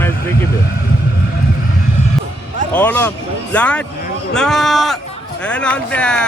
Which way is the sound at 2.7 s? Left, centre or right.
Centre.